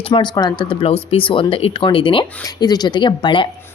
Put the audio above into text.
ಮಾಡಿಸ್ಕೊಳ್ಳೋಂಥದ್ದು blouse piece ಒಂದು ಇಟ್ಕೊಂಡಿದ್ದೀನಿ. ಇದ್ರ ಜೊತೆಗೆ ಬಳೆ.